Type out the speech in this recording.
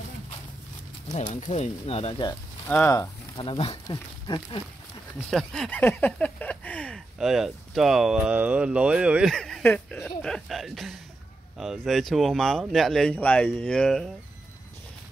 តែបានឃើញអត់ចាអឺខាងហ្នឹងអើចលយអើយសេឈ្មោះមកអ្នកលេងខ្លែង។